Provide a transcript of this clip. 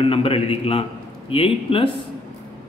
Number எழுதிக்கலாம். 8 plus.